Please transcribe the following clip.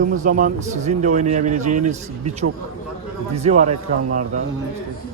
Zaman sizin de oynayabileceğiniz birçok dizi var ekranlarda. İşte.